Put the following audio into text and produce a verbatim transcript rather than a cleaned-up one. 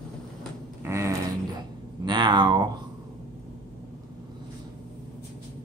And now